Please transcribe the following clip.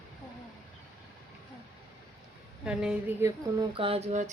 কারণ এইদিকে কোনো কাজ বাজ।